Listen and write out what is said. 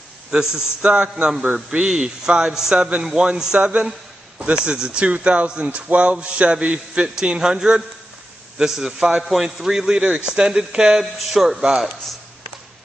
This is stock number B5717. This is a 2012 Chevy 1500. This is a 5.3 liter extended cab short box.